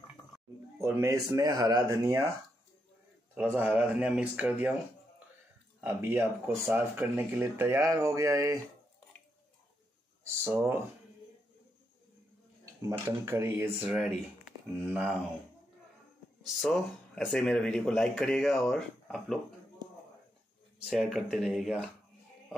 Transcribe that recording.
और मैं इसमें हरा धनिया, थोड़ा सा हरा धनिया मिक्स कर दिया हूँ। अभी आपको सर्व करने के लिए तैयार हो गया है। So mutton curry is ready now. So ऐसे ही मेरे वीडियो को लाइक करिएगा और आप लोग शेयर करते रहिएगा।